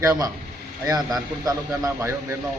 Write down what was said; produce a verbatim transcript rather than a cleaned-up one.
સંખ્યામાં અહીંયા ધાનપુર તાલુકાના ભાઈઓ બહેનો.